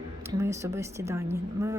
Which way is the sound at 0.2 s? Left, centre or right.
Centre.